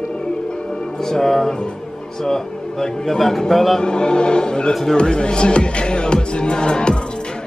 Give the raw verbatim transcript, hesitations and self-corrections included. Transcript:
So, so like we got the acapella, we got to do a remix. Took an L, but tonight I bounce back.